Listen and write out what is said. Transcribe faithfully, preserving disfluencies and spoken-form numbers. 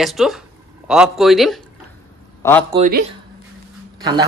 গেছটো অফ কৰি দিম। অফ কৰি দি ঠাণ্ডা।